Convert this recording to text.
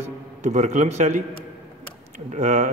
Tuberculum sellae.